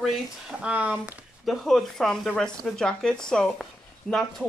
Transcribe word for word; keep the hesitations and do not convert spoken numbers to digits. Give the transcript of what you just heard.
Um, the hood from the rest of the jacket, so not to